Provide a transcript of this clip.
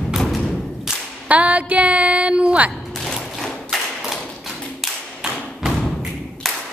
Again, 1.